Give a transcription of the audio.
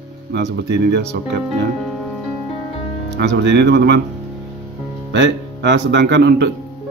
Nah, seperti ini dia soketnya. Nah, seperti ini teman-teman. Baik, sedangkan untuk